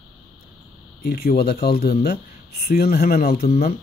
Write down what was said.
İlk yuvada kaldığında suyun hemen altından.